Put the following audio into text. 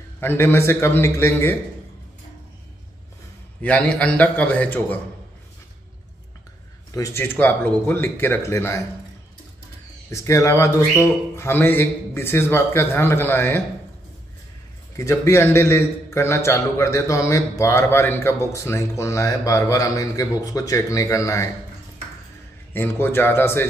अंडे में से कब निकलेंगे, यानी अंडा कब हैच होगा। तो इस चीज़ को आप लोगों को लिख के रख लेना है। इसके अलावा दोस्तों हमें एक विशेष बात का ध्यान रखना है कि जब भी अंडे ले करना चालू कर दे तो हमें बार बार इनका बॉक्स नहीं खोलना है, बार बार हमें इनके बॉक्स को चेक नहीं करना है। इनको ज़्यादा से